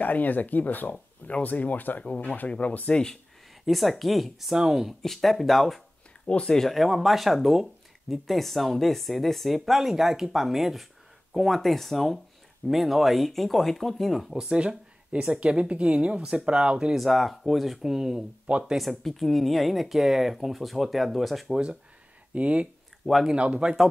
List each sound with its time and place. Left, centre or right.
0.0 s speech: left
1.2 s speech: left
1.5 s speech: left
2.0 s speech: left
2.9 s speech: centre
3.6 s speech: centre
5.0 s speech: centre
6.4 s speech: centre
6.7 s speech: centre
14.3 s speech: right
16.9 s speech: centre
22.3 s speech: right